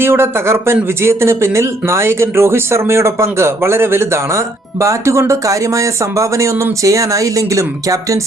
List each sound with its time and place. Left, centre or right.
0.0 s speech: right